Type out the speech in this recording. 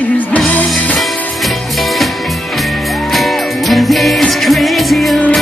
One of these crazy.